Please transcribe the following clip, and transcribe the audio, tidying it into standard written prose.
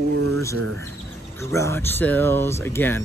Or garage sales. Again,